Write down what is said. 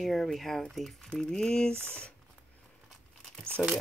Here we have the freebies. So we